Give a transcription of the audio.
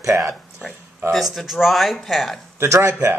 Pad. Right. This the dry pad. The dry pad.